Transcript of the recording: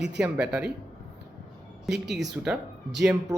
Lithium battery electric scooter GM Pro.